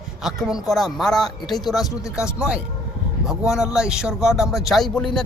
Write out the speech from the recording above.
আক্রমণ করা, মারা, এটাই তো রাজনীতির কাজ নয়। ভগবান, আল্লাহ, ঈশ্বর, গড আমরা যাই বলি না।